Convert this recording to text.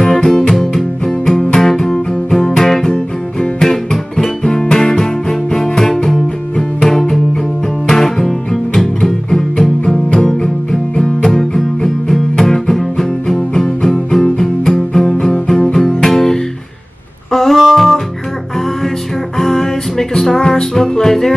Oh, her eyes, her eyes make the stars look like they're